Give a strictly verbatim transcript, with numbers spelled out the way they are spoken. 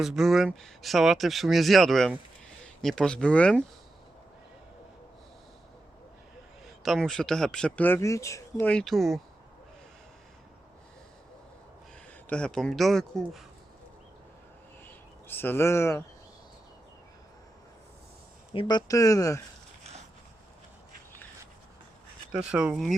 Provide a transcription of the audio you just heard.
Pozbyłem, sałaty w sumie zjadłem. Nie pozbyłem. Tam muszę trochę przeplewić. No i tu trochę pomidorków, selera i chyba tyle. To są.